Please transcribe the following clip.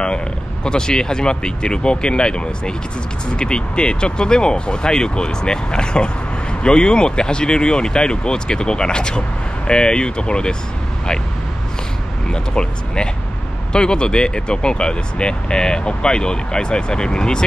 今年始まっていってる冒険ライドもですね、引き続き続けていって、ちょっとでもこう体力をですね、余裕を持って走れるように体力をつけていこうかなというところです。はい。こんなところですかね。ということで、今回はですね、北海道で開催される